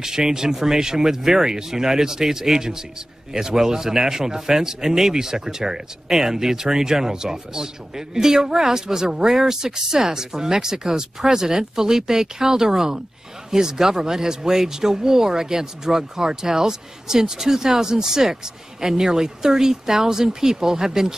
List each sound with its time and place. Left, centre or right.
0.0 s speech: centre